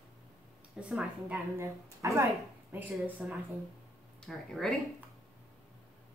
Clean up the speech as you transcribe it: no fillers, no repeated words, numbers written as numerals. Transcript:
There's some icing down there. I'm sorry. Make sure there's some icing. All right, you ready?